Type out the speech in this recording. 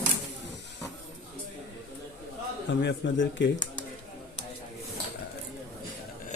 আমি আপনাদেরকে।